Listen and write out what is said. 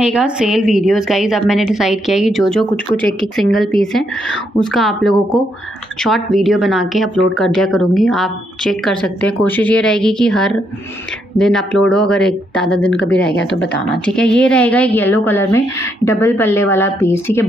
रहेगा sale videos guys. अब मैंने डिसाइड किया है कि जो जो कुछ कुछ एक एक सिंगल पीस है उसका आप लोगों को शॉर्ट वीडियो बना के अपलोड कर दिया करूँगी, आप चेक कर सकते हैं। कोशिश ये रहेगी कि हर दिन अपलोड हो, अगर एक ज़्यादा दिन कभी रह गया तो बताना, ठीक है। ये रहेगा एक येलो कलर में डबल पल्ले वाला पीस, ठीक है।